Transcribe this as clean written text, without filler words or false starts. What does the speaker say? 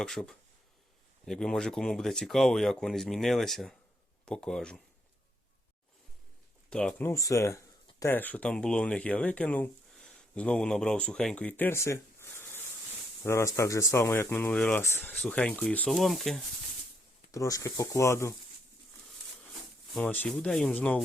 Так, щоб, якби, може, кому буде цікаво, як вони змінилися, покажу. Так, ну все. Те, що там було в них, я викинув. Знову набрав сухенької тирси. Зараз так же само, як минулий раз, сухенької соломки трошки покладу. Ось, і буде їм знову.